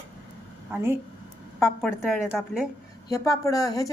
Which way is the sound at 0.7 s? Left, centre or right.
Centre.